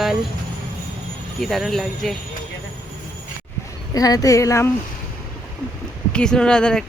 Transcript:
কি দারুণ লাগছে। এখানে তো এলাম কৃষ্ণ রাধার।